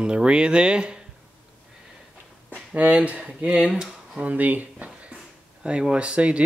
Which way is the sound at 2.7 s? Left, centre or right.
Right.